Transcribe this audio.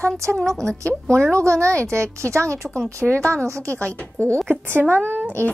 산책룩 느낌? 원로그는 이제 기장이 조금 길다는 후기가 있고, 그치만 이